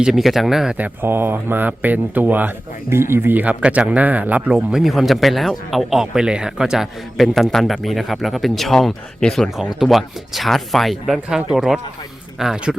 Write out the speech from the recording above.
จะมีกระจังหน้าแต่พอมาเป็นตัว BEV ครับกระจังหน้ารับลมไม่มีความจำเป็นแล้วเอาออกไปเลยฮะก็จะเป็นตันๆแบบนี้นะครับ แล้วก็เป็นช่องในส่วนของตัวชาร์จไฟด้านข้างตัวรถ ชุด